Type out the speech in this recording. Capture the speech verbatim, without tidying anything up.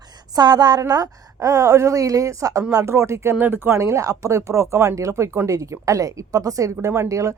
സാധാരണ ഒരു റീല് നടു റോട്ടിൽ തന്നെ എടുക്കുവാണെങ്കിൽ അപ്പുറം ഇപ്പുറമൊക്കെ വണ്ടികൾ പോയിക്കൊണ്ടിരിക്കും അല്ലേ? ഇപ്പുറത്തെ സൈഡിൽ കൂടെ വണ്ടികൾ.